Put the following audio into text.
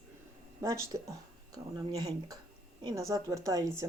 Бачите, о, яка вона м'ягенька. І назад вертається.